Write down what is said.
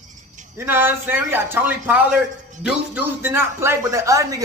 You know what I'm saying? We got Tony Pollard. Deuce did not play, but the other nigga.